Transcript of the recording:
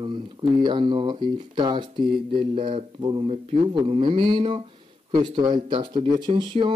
Qui hanno i tasti del volume più, volume meno, questo è il tasto di accensione.